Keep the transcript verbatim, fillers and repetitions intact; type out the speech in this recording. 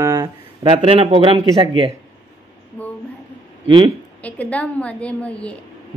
रात्रेना programme किसाक गया? બહુ ભારી. हम्म. एकदम मजे में ये.